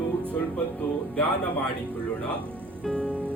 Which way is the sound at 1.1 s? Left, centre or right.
Left.